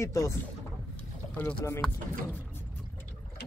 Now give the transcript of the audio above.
O los flamenquitos.